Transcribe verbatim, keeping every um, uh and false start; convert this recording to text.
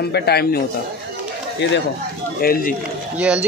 हम पे टाइम नहीं होता। ये देखो एल जी। ये एल जी।